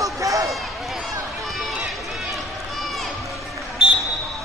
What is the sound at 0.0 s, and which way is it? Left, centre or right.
Run, right.